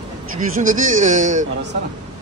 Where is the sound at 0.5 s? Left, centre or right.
Right.